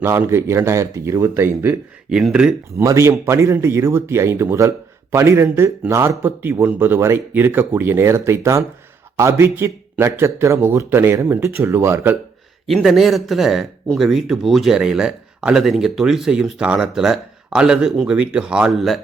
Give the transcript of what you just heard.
4/2025 இன்று மதியம் 12:25 முதல் 12:49 வரை இருக்கக்கூடிய நேரத்தை தான் அபிஜித் நட்சத்திர முகூர்த்த நேரம் என்று சொல்லுவார்கள். இந்த நேரத்தில் உங்கள் வீட்டு பூஜை அறையில் அல்லது நீங்கள் தொழில் செய்யும் ஸ்தானத்தில் அல்லது உங்கள் வீட்டு ஹாலில்.